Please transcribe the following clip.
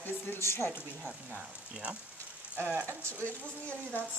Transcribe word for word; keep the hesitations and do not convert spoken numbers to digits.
This little shed we have now. Yeah. Uh, and it was nearly that.